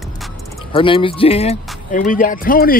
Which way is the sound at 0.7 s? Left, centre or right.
Centre.